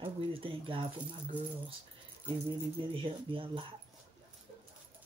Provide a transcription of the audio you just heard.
I really thank God for my girls. It really, really helped me a lot.